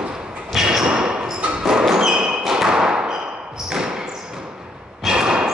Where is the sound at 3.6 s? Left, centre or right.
Centre.